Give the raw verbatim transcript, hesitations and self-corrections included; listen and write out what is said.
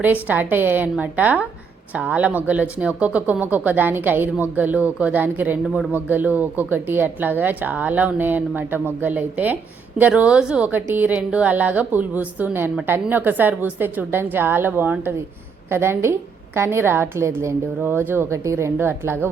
ఇప్పుడే స్టార్ట్ అయ్యాయి అనమాట. చాలా మొగ్గలు వచ్చినాయి. ఒక్కొక్క కొమ్మకు ఒక్కదానికి ఐదు మొగ్గలు, ఒక్కో దానికి రెండు మూడు మొగ్గలు, ఒక్కొక్కటి అట్లాగా చాలా ఉన్నాయన్నమాట మొగ్గలు అయితే. ఇంకా రోజు ఒకటి రెండు అలాగా పూలు పూస్తున్నాయి అనమాట. అన్నీ ఒకసారి పూస్తే చూడ్డానికి చాలా బాగుంటుంది కదండి. కానీ రావట్లేదులేండి, రోజు ఒకటి రెండు అట్లాగా.